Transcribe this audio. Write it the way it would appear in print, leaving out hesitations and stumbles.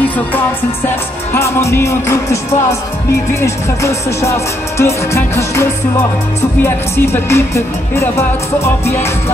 Wahnsinn, Sex, Harmonie und lauter Spaß. Liebe ist keine Wissenschaft, Glück kennt kein Schlüsselloch. Subjekt sein bedeutet, in einer Welt von Objekten.